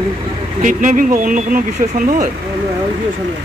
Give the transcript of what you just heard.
Kidnapping বা অন্য কোনো বিষয়ে সন্দেহ হয়? ওই বিষয়ে সন্দেহ।